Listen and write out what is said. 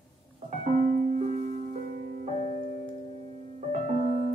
(no speech)